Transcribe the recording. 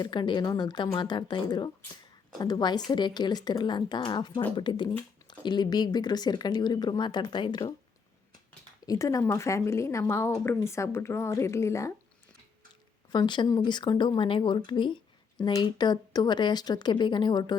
ಸೇರ್ಕೊಂಡು ಏನೋ ನಗ್ತಾ ಮಾತಾಡ್ತಾಯಿದ್ರು. ಅದು ವಾಯ್ಸ್ ಸರಿಯಾಗಿ ಕೇಳಿಸ್ತಿರಲ್ಲ ಅಂತ ಆಫ್ ಮಾಡಿಬಿಟ್ಟಿದ್ದೀನಿ. ಇಲ್ಲಿ ಬೀಗರು ಸೇರ್ಕೊಂಡು ಇವರಿಬ್ಬರು ಮಾತಾಡ್ತಾಯಿದ್ರು. ಇದು ನಮ್ಮ ಫ್ಯಾಮಿಲಿ. ನಮ್ಮ ಮಾವ ಒಬ್ಬರು ಮಿಸ್ ಆಗಿಬಿಟ್ರು, ಅವ್ರು ಇರಲಿಲ್ಲ. ಫಂಕ್ಷನ್ ಮುಗಿಸ್ಕೊಂಡು ಮನೆಗೆ ಹೊರಟ್ವಿ. ನೈಟ್ 10:30 ಅಷ್ಟೊತ್ತಿಗೆ ಬೇಗನೆ ಹೊರಟು.